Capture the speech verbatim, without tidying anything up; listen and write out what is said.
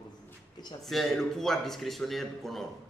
C'est le pouvoir discrétionnaire du CONOR.